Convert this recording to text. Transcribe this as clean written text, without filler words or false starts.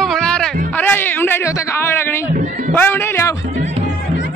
बना रहे। अरे उंडे लियो तक आग लगनी। ओए उंडे ले आओ।